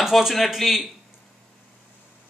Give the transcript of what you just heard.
Unfortunately,